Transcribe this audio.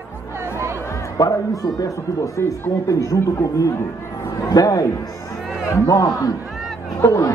Para isso, peço que vocês contem junto comigo. 10, 9, 8.